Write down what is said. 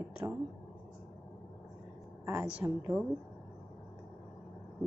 मित्रों, आज हम लोग।